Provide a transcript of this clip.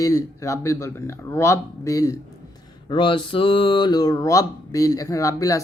রাব্বিল বলবেন না, রব্বিল, রসুল রব্বিল, এখানে রাব্বিল।